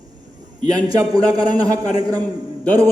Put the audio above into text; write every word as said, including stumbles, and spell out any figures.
यांच्या पुढाकारानं हा कार्यक्रम दरवर्षी.